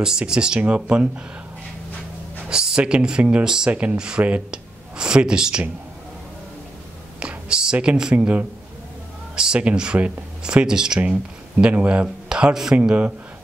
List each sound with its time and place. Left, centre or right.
0.0 s speech: centre
2.4 s speech: centre
7.2 s a sound: centre
9.3 s speech: centre